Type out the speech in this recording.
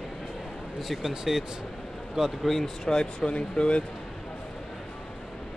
As you can see, it's got green stripes running through it.